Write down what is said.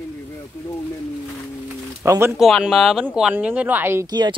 Vâng, vẫn còn mà, vẫn còn những cái loại kia.